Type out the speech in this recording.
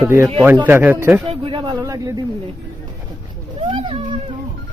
দিয়ে পয়েন্ট দেখা যাচ্ছে। ঘুরে ভালো লাগলে দিমনে।